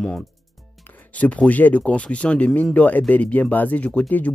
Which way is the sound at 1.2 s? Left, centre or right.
Left.